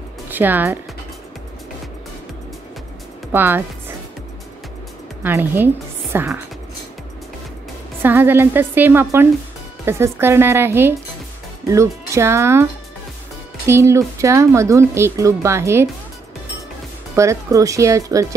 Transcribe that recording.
4, 5 आणि हे 6. 6 झाल्यानंतर सेम आपण तसंच करणार आहे. लूपच्या 3 लूपच्या मधून एक लूप बाहेर, परत क्रोशियावरच्या.